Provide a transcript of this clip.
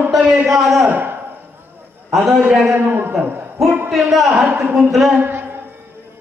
ಮುಟ್ಟಬೇಕಾದ ಅದ ಜಾಗನ ಮುಟ್ತಾರೆ. ಹುಟ್ಟಿಂದ ಹತ್ತಿ ಕುಂತ್ರ.